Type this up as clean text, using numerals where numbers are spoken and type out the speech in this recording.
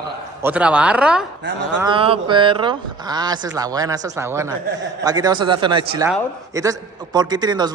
¿Otra barra? Nada más Ah, perro. Ah, esa es la buena, esa es la buena. Aquí tenemos otra zona de chill out. Entonces, ¿por qué tienen dos